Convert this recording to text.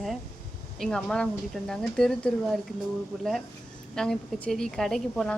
எங்கள் அம்மா தான் கூட்டிகிட்டு வந்தாங்க. தெரு தெருவாக இருக்குது இந்த ஊருக்குள்ளே. நாங்கள் இப்போ சரி கடைக்கு போகலாம்.